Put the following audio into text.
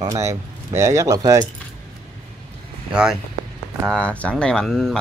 Con này bẻ rất là phê. Rồi sẵn đây Mạnh.